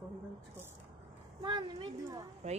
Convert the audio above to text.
Right?